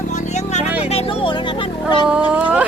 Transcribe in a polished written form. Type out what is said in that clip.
มอนเลี้ยงมานะได้โล่แล้วนะถ้าหนู โอ้